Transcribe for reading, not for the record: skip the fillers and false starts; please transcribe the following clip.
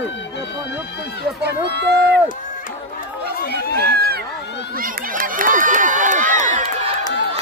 Stefan, upp dig, Stefan, upp dig!